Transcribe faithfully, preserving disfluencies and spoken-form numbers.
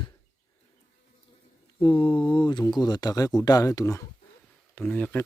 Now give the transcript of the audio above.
Ô, chúng cô ta cái cú đa đấy tụi nó tụi nó cái.